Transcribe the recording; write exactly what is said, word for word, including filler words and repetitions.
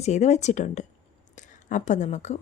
ചെയ്ത് വെച്ചിട്ടുണ്ട്. അപ്പോൾ നമുക്ക്.